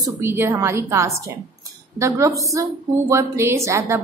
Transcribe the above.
Superior हमारी cast है। The groups who were placed at the